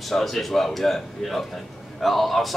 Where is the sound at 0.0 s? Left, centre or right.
Centre.